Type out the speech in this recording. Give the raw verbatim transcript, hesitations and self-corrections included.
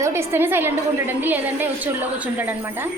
ఒకటి ఇస్తేనే సైలెంట్గా ఉంటాడండి, లేదంటే వచ్చి ఒళ్ళో కూర్చుంటాడు అనమాట.